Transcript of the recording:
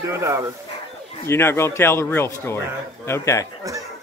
Do without her. You're not going to tell the real story. No. Okay.